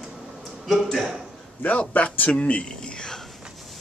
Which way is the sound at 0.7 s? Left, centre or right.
Centre.